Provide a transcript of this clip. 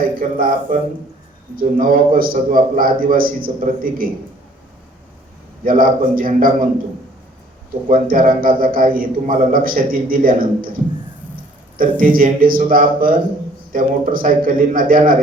सायकलला आपण जो 9 ऑगस्टचा जो आपला आदिवासीचं प्रतीक आहे, ज्याला आपण झेंडा म्हणतो, तो कोणत्या रंगाचा काय हे तुम्हाला लक्षात येईल दिल्यानंतर. तर ते झेंडे सुद्धा आपण त्या मोटरसायकलींना देणार.